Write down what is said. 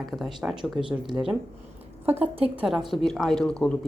Arkadaşlar, çok özür dilerim. Fakat tek taraflı bir ayrılık olabilir.